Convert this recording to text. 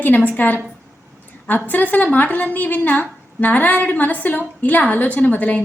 నమస్కారం. అప్సరసల మాటలన్నీ విన్న నారాయణుడి మనస్సులో ఇలా ఆలోచన మొదలైంది.